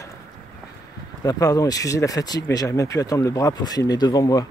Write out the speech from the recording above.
Bah, pardon, excusez la fatigue, mais j'arrive même plus à tendre le bras pour filmer devant moi.